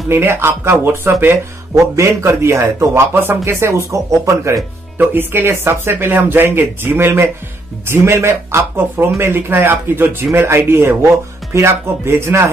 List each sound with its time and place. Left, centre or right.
0.1 s speech: right
2.0 s speech: right
4.9 s speech: right